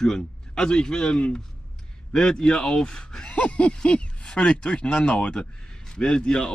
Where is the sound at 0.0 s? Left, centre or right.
Centre.